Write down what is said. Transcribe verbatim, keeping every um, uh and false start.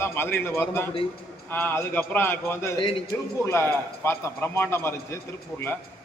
மதுரையில் பார்த்தேன். அதுக்கப்புறம் இப்போ வந்து திருப்பூரில் பார்த்தேன், பிரம்மாண்டமாக இருந்துச்சு திருப்பூரில்.